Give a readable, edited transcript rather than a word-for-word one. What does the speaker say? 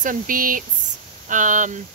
Some beets,